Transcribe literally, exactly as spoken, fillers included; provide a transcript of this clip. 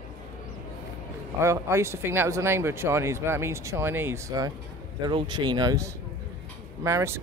I, I used to think that was the name of Chinese, but that means Chinese, so they're all chinos. Maris.